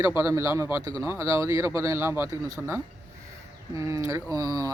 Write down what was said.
ஈரப்பதம் இல்லாமல் பார்த்துக்கணும். அதாவது ஈரப்பதம் இல்லாமல் பார்த்துக்கணும்னு சொன்னால்.